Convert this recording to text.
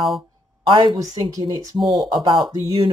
I was thinking it's more about the